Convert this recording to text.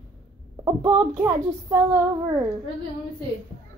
A bobcat just fell over. Really? Let me see.